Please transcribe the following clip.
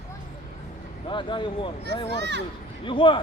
Да, Егор швидше. Егор!